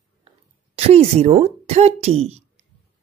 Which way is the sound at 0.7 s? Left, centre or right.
Right.